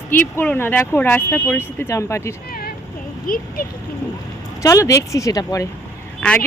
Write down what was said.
Skip করো না, দেখো রাস্তার পরিস্থিতি চাম্পাহাটির। চলো দেখছি সেটা পরে, আগে।